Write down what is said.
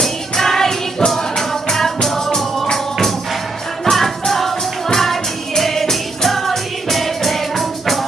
Y caí con los. Pasó un jardinero y me preguntó.